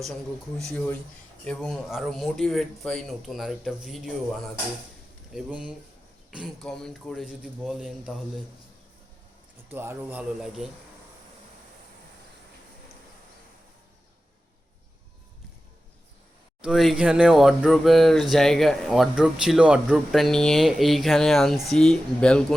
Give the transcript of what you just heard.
অসংখ্য খুশি হই এবং আরও মোটিভেট পাই নতুন আরেকটা ভিডিও বানাতে। এবং কমেন্ট করে যদি বলেন তাহলে তো আরও ভালো লাগে। তো এইখানে ওয়ার্ড্রোবের জায়গা, ওয়ার্ড্রোব ছিল, ওয়ার্ড্রোবটা নিয়ে এইখানে আনছি ব্যালকনি।